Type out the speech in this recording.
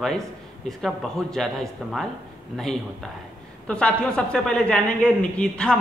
Otherwise इसका बहुत ज़्यादा इस्तेमाल नहीं होता है। तो साथियों, सबसे पहले जानेंगे निकिता।